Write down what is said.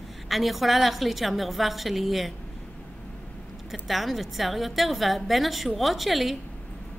אני יכולה להחליט שהמרווח שלי יהיה קטן וצר יותר, ובין השורות שלי.